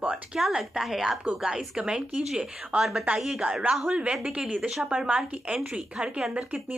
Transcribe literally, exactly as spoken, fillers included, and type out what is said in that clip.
क्या लगता है आपको गाइस, कमेंट कीजिए और बताइएगा राहुल वैद्य के लिए दिशा परमार की एंट्री घर के अंदर कितनी।